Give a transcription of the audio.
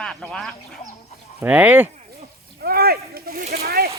ไหน เฮ้ย อยู่ตรงนี้ใช่ไหม